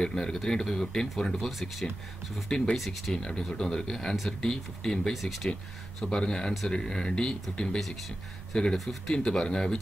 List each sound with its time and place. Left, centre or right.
0.0 s speech: centre
2.5 s speech: centre
2.8 s speech: centre
3.2 s speech: left
5.1 s speech: centre
5.9 s speech: centre
8.7 s speech: centre
9.1 s speech: centre